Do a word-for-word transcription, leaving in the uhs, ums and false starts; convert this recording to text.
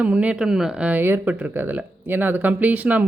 முன்னேற்றம் ஏற்பட்டிருக்கு அதில். ஏன்னா அது கம்ப்ளீஷனாக.